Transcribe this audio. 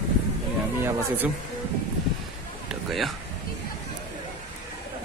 अनि हामी यहाँ बसेको छौँ टक्क यहाँ।